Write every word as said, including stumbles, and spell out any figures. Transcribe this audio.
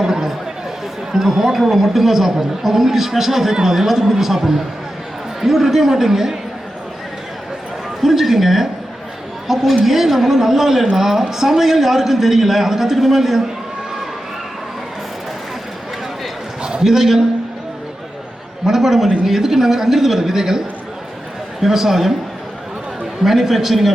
சாப்பிடக்கூடாது. உங்கள் ஹோட்டலில் மட்டும்தான் சாப்பிடணும். அது உங்களுக்கு ஸ்பெஷலாக சேர்க்கக்கூடாது, எல்லாத்துக்கும் கொடுக்க சாப்பிடணும். உங்கள்கிட்ட இருக்கவே மாட்டீங்க, புரிஞ்சுக்குங்க. அப்போ ஏன் நம்மளும் நல்லா இல்லைன்னா சமையல் யாருக்கும் தெரியல, அதை கற்றுக்கணுமா இல்லையா? விதைகள் மனப்பாடம் பண்ணிக்கோங்க. எதுக்கு நாங்கள் அங்கிருந்து வருது விதைகள், விவசாயம், மேனுஃபேக்சரிங்.